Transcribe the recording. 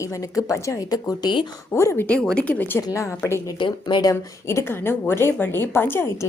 இவனுக்கு பஞ்சாயத்தை கூட்டி ஊரை விட்டு ஒதுக்கி வச்சிடலாம் அப்படின்னுட்டு. மேடம், இதுக்கான ஒரே வழி பஞ்சாயத்துல.